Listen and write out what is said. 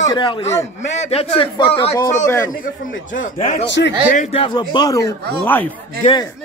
Get out of there. That chick fucked up all the battles. Nigga from the jump. That chick gave that rebuttal life. Yeah.